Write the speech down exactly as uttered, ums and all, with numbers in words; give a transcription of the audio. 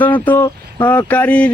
সাধারণত কারির।